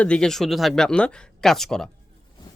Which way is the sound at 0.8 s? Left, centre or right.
Centre.